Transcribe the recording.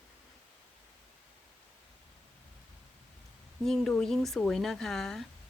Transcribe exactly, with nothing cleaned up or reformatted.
ยิ่งดูยิ่งสวยนะคะ